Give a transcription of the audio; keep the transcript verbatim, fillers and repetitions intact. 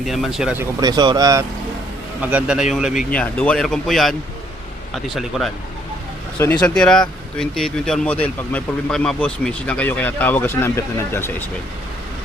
Hindi naman sira si compressor at maganda na yung lamig niya. Dual aircon po yan at sa likuran. So Nissan Terra twenty twenty-one model. Pag may problema kayo mga boss, message lang kayo, kaya tawag sa number na nandyan sa screen.